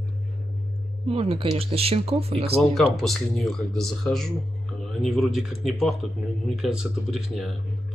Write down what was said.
Можно, конечно, щенков у И к волкам после нее, когда захожу, они вроде как не пахнут, мне кажется, это брехня.